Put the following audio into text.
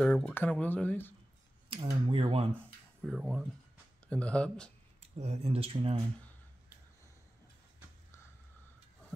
What kind of wheels are these? We are one. We are one. And the hubs? Industry 9.